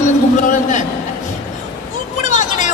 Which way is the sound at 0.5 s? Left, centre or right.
Left.